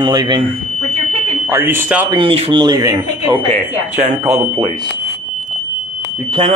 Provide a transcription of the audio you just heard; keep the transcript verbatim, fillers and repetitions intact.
Leaving? With your pick and Are you stopping me from leaving? Pick and Okay, place, yes. Jen, call the police. You cannot.